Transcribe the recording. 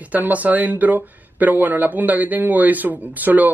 Están más adentro, pero bueno, la punta que tengo es solo.